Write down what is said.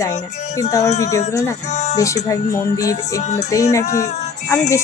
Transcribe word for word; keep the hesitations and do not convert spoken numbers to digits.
জানি না, কিন্তু আমার ভিডিওগুলো না বেশিরভাগ মন্দির এগুলোতেই নাকি আমি বেশি।